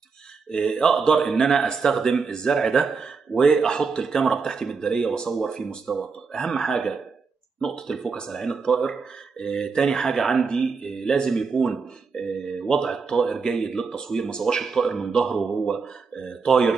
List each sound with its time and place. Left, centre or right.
0.5 s speech: centre